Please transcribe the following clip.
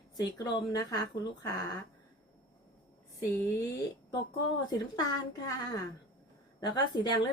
สีกรมนะคะ คุณลูกค้า สีโกโก้ สีน้ำตาลค่ะ แล้วก็สีแดงเลือด